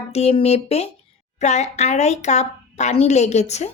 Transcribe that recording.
দিয়ে মেপে প্রায় 2.5 কাপ পানি লেগেছে।